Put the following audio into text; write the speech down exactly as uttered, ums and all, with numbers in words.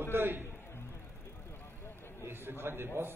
Auteuil. Et ce crack des brosses.